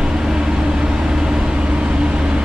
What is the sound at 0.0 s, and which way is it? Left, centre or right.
Vehicle, centre.